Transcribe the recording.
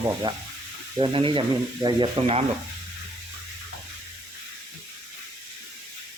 บอกแล้ว เดินทางนี้อย่าเหยียบตรงน้ำหรอก